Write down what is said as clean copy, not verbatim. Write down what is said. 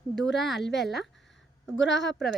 ದೂರ ಅಲ್ವೇ ಅಲ್ಲ, ಗೃಹ ಪ್ರವೇಶ.